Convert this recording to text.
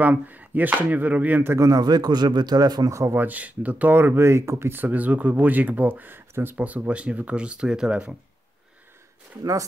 Wam, jeszcze nie wyrobiłem tego nawyku, żeby telefon chować do torby i kupić sobie zwykły budzik, bo w ten sposób właśnie wykorzystuję telefon.